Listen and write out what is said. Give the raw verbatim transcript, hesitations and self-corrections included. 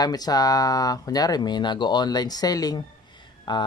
Gamit sa, kunyari, may nag-online selling. Uh,